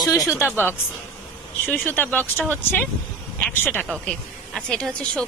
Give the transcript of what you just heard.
সুই সুতা বক্স, সুই সুতা বক্সটা হচ্ছে 100 টাকা। ওকে, আচ্ছা এটা হচ্ছে।